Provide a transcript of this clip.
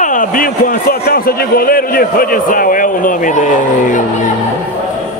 Robinho com a sua calça de goleiro de futsal é o nome dele.